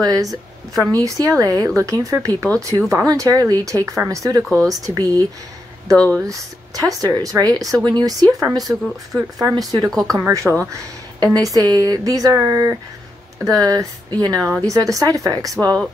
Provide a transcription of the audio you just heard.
Was from UCLA looking for people to voluntarily take pharmaceuticals to be those testers, right? So when you see a pharmaceutical commercial and they say, these are the, you know, these are the side effects. Well,